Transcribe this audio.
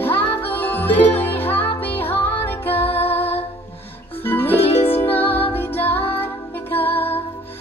Have a really happy Hanukkah. Feliz Navidad.